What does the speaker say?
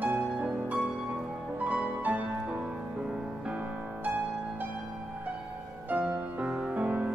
(no speech)